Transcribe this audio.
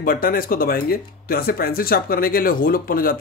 Button है, इसको दबाएंगे तो यहाँ से पेंसिल शार्प करने के लिए होल ओपन हो जाते हैं।